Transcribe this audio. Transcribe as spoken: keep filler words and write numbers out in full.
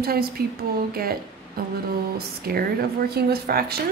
Sometimes people get a little scared of working with fractions.